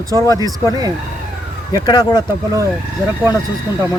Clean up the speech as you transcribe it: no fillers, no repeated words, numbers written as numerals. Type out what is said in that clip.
చొరవ తీసుకొని ఎక్కడా కూడా తప్పులు జరగకుండా చూసుకుంటామని.